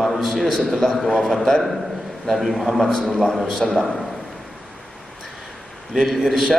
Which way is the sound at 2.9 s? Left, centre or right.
Centre.